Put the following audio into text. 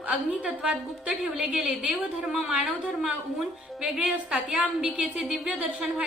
अग्नितत्वात गुप्त ठेवले गेले. देवधर्म मानव धर्माहून वेगळे असतात. या अंबिकेचे दिव्य दर्शन.